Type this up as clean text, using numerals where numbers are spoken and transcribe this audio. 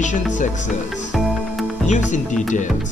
Mission success. News in details.